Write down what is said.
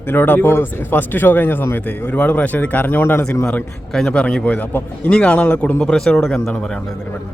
ഇതിലൂടെ അപ്പോൾ first show കഴിഞ്ഞ സമയത്ത് ഒരുപാട് പ്രേക്ഷകർ കരഞ്ഞുകൊണ്ടാണ് സിനിമ കഴിഞ്ഞപ്പോൾ ഇറങ്ങിപ്പോയത്. അപ്പോൾ ഇനി കാണാനുള്ള കുടുംബ പ്രേക്ഷകരോടൊക്കെ എന്താണ് പറയാനുള്ളത് ഇതിനെ?